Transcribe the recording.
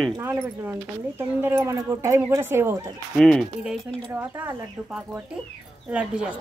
నానబెట్టడం అనుకోండి తొందరగా మనకు టైం కూడా సేవ్ అవుతుంది. ఇది అయిపోయిన తర్వాత లడ్డు పాకు పట్టి లడ్డు చేస్తాం.